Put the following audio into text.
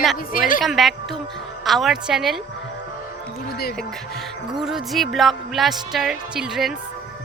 Welcome back to our channel Gurudev Guruji blockbuster children's.